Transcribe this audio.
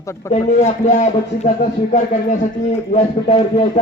त्यांनी आपल्या बक्षिसाचा स्वीकार करण्यासाठी व्यासपीठावरती यायचा.